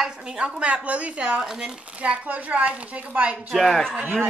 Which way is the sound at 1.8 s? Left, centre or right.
Right.